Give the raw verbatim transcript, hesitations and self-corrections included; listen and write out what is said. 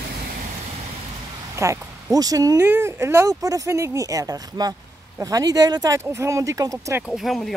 Kijk, hoe ze nu lopen, dat vind ik niet erg. Maar we gaan niet de hele tijd of helemaal die kant op trekken of helemaal die